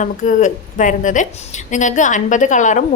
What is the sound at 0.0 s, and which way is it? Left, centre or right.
A woman's voice, left.